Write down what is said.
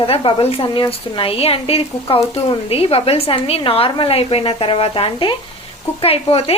కదా, బబుల్స్ అన్నీ వస్తున్నాయి, అంటే ఇది కుక్ అవుతూ ఉంది. బబుల్స్ అన్నీ నార్మల్ అయిపోయిన తర్వాత, అంటే కుక్ అయిపోతే.